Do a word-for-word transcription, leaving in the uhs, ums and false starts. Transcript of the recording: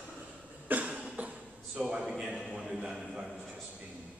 So I began to wonder then if I was just being